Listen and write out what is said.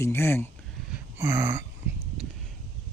กิ่งแห้ง มา